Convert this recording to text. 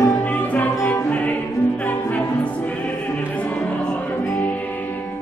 In deadly pain and endless misery.